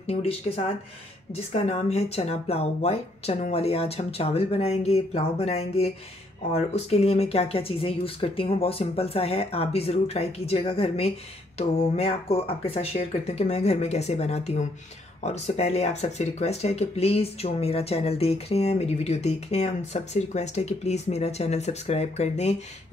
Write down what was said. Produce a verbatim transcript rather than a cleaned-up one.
New dish के साथ जिसका नाम है चना पुलाव। वाइट चनों वाले आज हम चावल बनाएंगे, पुलाव बनाएंगे और उसके लिए मैं क्या क्या चीज़ें यूज़ करती हूँ, बहुत सिंपल सा है, आप भी ज़रूर ट्राई कीजिएगा घर में। तो मैं आपको आपके साथ शेयर करती हूँ कि मैं घर में कैसे बनाती हूँ। और उससे पहले आप सबसे रिक्वेस्ट है कि प्लीज़ जो मेरा चैनल देख रहे हैं, मेरी वीडियो देख रहे हैं, उन सबसे रिक्वेस्ट है कि प्लीज़ मेरा चैनल सब्सक्राइब कर दें।